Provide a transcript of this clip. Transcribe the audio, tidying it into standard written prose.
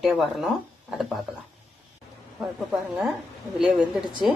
வரணும், அதை பார்க்கலாம். இப்போ பாருங்கள், இதுலேயே வெந்துடுச்சு.